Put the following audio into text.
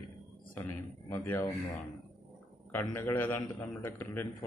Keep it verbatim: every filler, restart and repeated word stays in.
സമയം മതിയാവുന്നതാണ്. കണ്ണുകൾ ഏതാണ്ട് നമ്മുടെ ക്രിലിൻ.